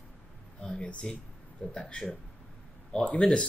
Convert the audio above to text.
You can see the texture, or even the